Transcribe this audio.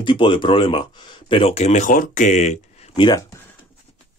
Tipo de problema. Pero que mejor que, mirad.